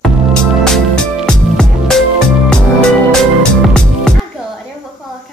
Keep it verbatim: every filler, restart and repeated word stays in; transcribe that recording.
Agora eu vou colocar